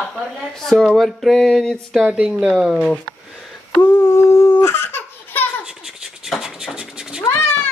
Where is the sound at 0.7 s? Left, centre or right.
Centre.